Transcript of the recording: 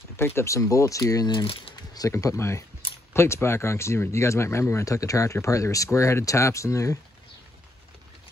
I picked up some bolts here and then so I can put my plates back on, because you guys might remember when I took the tractor apart, there were square-headed taps in there.